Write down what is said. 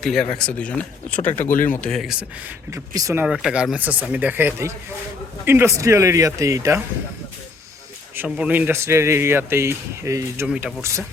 Clear রাখছে দুজনে, ছোট একটা গলির মতো হয়ে গেছে। এটার পিছনে আরও একটা গার্মেন্টস আছে, আমি দেখাই দিই। ইন্ডাস্ট্রিয়াল এরিয়াতে, এটা সম্পূর্ণ ইন্ডাস্ট্রিয়াল এরিয়াতেই এই জমিটা পড়ছে।